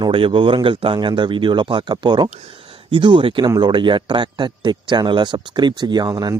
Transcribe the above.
உடைய விவரங்கள் தாங்க அந்த வீடியோவில் பார்க்க போகிறோம். இது வரைக்கும் நம்மளுடைய டிராக்டர் டெக் சேனலை சப்ஸ்கிரைப் செய்யாத.